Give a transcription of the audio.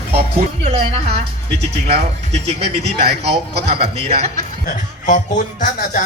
ขอบคุณ อยู่เลยนะคะ นี่จริง ๆ แล้วจริง ๆ ไม่มีที่ไหนเขาทำแบบนี้นะ ขอบคุณท่านอาจารย์